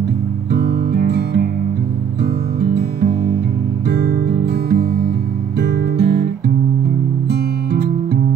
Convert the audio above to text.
(no speech)